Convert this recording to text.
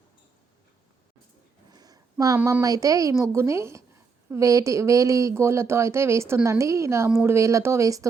మా అమ్మమ్మ అయితే ఈ ముగ్గుని వేలి గోళ్ళతో అయితే వేస్తుందండి. ఇలా 3 వేళ్ళతో వేస్తుంది.